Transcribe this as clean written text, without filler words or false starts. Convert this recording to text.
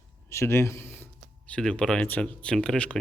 Сюди впирається цим кришкою.